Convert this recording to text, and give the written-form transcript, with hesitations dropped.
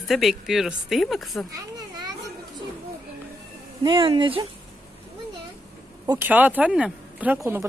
De bekliyoruz değil mi kızım? Anne nerede bir şey buldum. Ne anneciğim? Bu ne? O kağıt annem. Bırak onu.